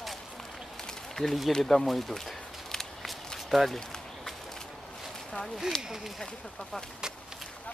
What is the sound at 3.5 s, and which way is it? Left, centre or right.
Speech, centre.